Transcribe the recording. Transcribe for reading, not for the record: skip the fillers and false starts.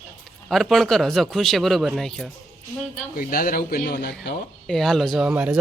અર્પણ કરો. જો ખુશી બરોબર નાખ્યો. કોઈ દાદરા ઉપર ન નાખતા હો. એ હાલો, જો અમારે.